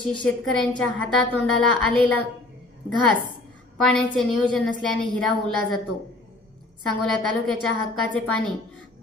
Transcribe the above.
शेतकऱ्यांच्या हातातोंडाला आलेला घास पाण्याचे नियोजन नसल्याने हिरावला जातो. सांगोला तालुक्याच्या हक्काचे पाणी.